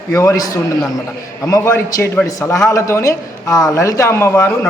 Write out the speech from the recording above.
వ్యవహరిస్తూ ఉంటుందన్నమాట. అమ్మవారు ఇచ్చేటువంటి సలహాలతోనే ఆ లలిత అమ్మవారు.